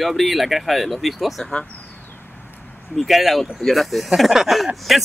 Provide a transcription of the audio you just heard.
Yo abrí la caja de los discos. Ajá. Mi cara era otra. Lloraste. Casi.